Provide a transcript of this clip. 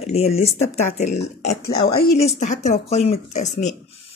اللي هي الليستة بتاعت الأكل أو أي لستة حتى لو قائمة أسماء.